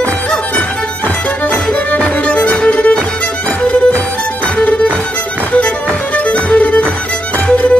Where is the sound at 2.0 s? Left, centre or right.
Left.